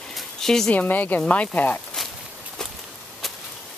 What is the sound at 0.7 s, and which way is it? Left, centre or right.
Speech, left.